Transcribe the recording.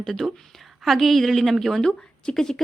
ಹಾಗೆ ಇದರಲ್ಲಿ ನಮಗೆ ಒಂದು ಚಿಕ್ಕ ಚಿಕ್ಕ.